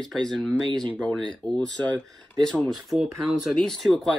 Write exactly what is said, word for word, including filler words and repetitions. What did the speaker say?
Plays an amazing role in it also. This one was four pounds, so these two are quite